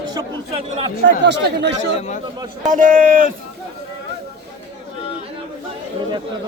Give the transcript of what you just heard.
850।